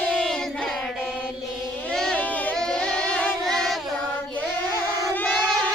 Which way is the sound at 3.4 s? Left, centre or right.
Centre.